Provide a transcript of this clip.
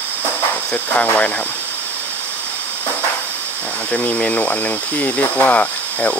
เซตค้างไว้นะครับ มันจะมีเมนูอันนึงที่เรียกว่า L